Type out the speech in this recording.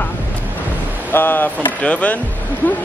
From Durban.